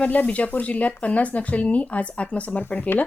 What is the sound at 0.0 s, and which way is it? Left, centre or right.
Speech, left.